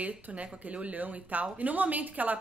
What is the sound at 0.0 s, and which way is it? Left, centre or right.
Speech, right.